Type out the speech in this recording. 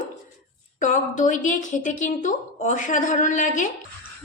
টক দই দিয়ে খেতে কিন্তু অসাধারণ লাগে।